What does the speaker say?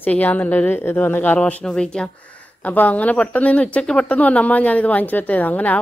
ചെയ്യാമെന്നുള്ളൊരു ഇത് വന്ന് കാർ വാഷിന് ഉപയോഗിക്കാം. അപ്പോൾ അങ്ങനെ പെട്ടെന്ന് ഇന്ന് ഉച്ചയ്ക്ക് പെട്ടെന്ന് പറഞ്ഞു, അമ്മ ഞാനിത് വാങ്ങിച്ചു പറ്റേ. അങ്ങനെ ആ.